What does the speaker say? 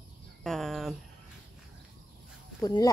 Punla.